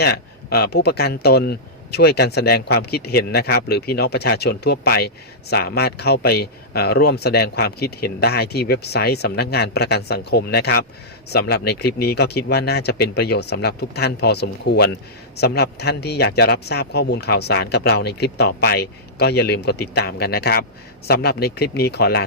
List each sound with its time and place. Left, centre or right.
0.0 s speech: left